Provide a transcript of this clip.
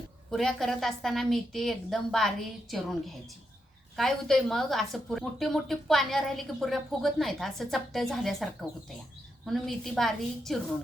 पुऱ्या करत असताना मेथी एकदम बारीक चिरून घ्यायची. काय होतंय मग असं मोठे मोठे पाण्या राहिले की पुऱ्या फुगत नाहीत, असं चपट्या झाल्यासारखं होतं या, म्हणून मेथी बारीक चिरून.